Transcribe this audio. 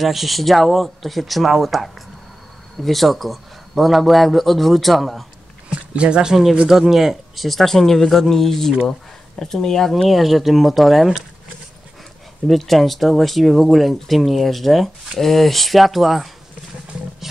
Że jak się siedziało, to się trzymało tak wysoko, bo ona była jakby odwrócona. I się strasznie niewygodnie jeździło. W sumie ja nie jeżdżę tym motorem zbyt często, właściwie w ogóle tym nie jeżdżę. Światła.